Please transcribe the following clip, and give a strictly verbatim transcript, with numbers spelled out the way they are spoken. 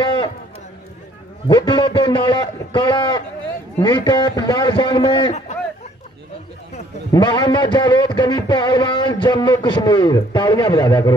घुटनों पे नाला काला नी कैप लाल जांग में मोहम्मद जावेद गनी पहलवान जम्मू कश्मीर। तालियां बजा दिया करो।